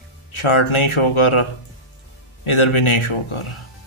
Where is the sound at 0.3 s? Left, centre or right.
Left.